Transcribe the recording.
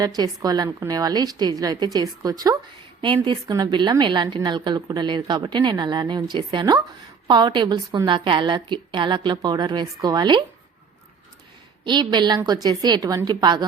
చేసుకోవాలనుకునే వాళ్ళు ఈ స్టేజ్లో అయితే చేసుకోవచ్చు. నేను తీసుకున్న బెల్లం ఎలాంటి నలకలు కూడా లేదు కాబట్టి నేను అలానే ఉంచేసాను. పావు టేబుల్ స్పూన్ దాకా యాలకుల పౌడర్ వేసుకోవాలి. ఈ బెల్లంకి వచ్చేసి ఎటువంటి పాకం